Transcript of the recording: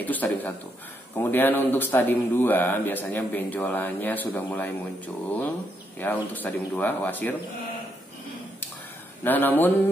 Itu stadium 1. Kemudian untuk stadium 2 biasanya benjolannya sudah mulai muncul ya, untuk stadium 2 wasir. Nah, namun